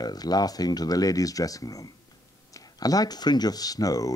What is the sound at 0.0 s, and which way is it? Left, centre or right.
Speech, left.